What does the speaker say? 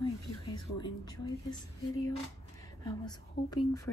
If you guys will enjoy this video. I was hoping for